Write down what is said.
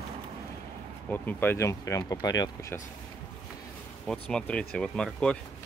Вот мы пойдем прям по порядку сейчас. Вот смотрите, вот морковь.